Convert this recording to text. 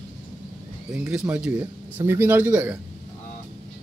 Inggris maju ya. Semifinal juga ya?